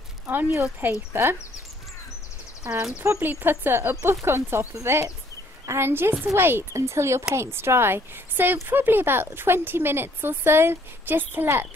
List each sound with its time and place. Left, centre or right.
0.5 s speech: right
2.6 s speech: right
3.9 s speech: right